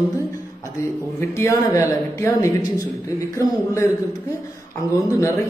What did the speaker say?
வந்து அது ஒரு வெட்டியான வேலை, வெட்டியான நிகழ்ச்சின்னு சொல்லிட்டு விக்ரம் உள்ளே இருக்கிறதுக்கு அங்கே வந்து நிறைய.